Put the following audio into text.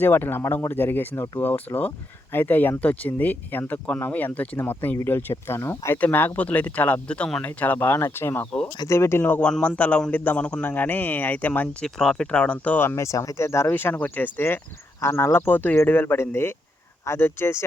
వాటిని అమ్మడం కూడా జరిగేసింది ఒక 2 అవర్స్లో. అయితే ఎంత వచ్చింది, ఎంత కొన్నాము, ఎంత వచ్చింది మొత్తం ఈ వీడియోలో చెప్తాను. అయితే మేకపోతులు అయితే చాలా అద్భుతంగా ఉన్నాయి, చాలా బాగా నచ్చినాయి మాకు. అయితే వీటిని ఒక 1 మంత్ అలా ఉండిద్దాం అనుకున్నాం, కానీ అయితే మంచి ప్రాఫిట్ రావడంతో అమ్మేసాము. అయితే ధర విషయానికి వచ్చేస్తే ఆ నల్లపోతు 7,000 పడింది. అది వచ్చేసి.